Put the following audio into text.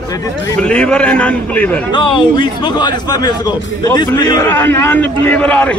Believer and unbeliever. No, we spoke about this 5 minutes ago. The believer and unbeliever are